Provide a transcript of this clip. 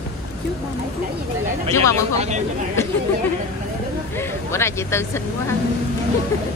Trước 30 phút. Bữa nay chị Tư xinh quá.